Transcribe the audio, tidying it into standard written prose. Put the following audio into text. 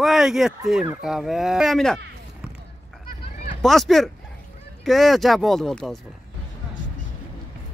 Ой, кетти Мукабе. Амина. Бас бер. Жа, болду, болду.